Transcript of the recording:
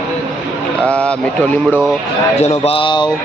આ મીઠો લીમડો જેનો ભાવ.